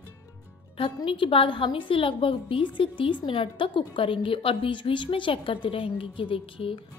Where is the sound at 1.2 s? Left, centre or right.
Left.